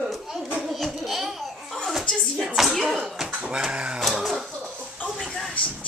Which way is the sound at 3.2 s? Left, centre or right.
Right.